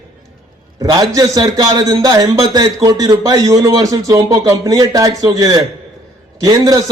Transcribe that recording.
ರಾಜ್ಯ ಸರ್ಕಾರದಿಂದ 85 ಕೋಟಿ ರೂಪಾಯಿ ಯೂನಿವರ್ಸಲ್ ಸೋಂಪೋ ಕಂಪನಿಗೆ ಟ್ಯಾಕ್ಸ್ ಹೋಗಿದೆ. ಕೇಂದ್ರ.